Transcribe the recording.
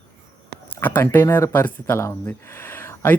ఆ కంటైనర్ పరిస్థితి అలా ఉంది. అయితే.